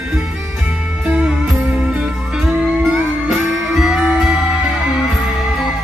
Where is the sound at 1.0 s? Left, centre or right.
Centre.